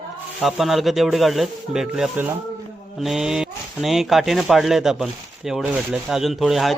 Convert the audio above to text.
आपण अलगद एवढे काढलेत, भेटले आपल्याला. आणि आणि काठीने पाडले आहेत आपण, ते एवढे भेटलेत. अजून थोडे आहेत.